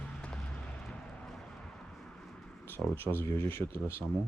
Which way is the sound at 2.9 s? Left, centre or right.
Left.